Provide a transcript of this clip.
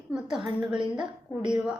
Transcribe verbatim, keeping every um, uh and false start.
ಮತ್ತು ಹಣ್ಣುಗಳಿಂದ ಕೂಡಿರುವ.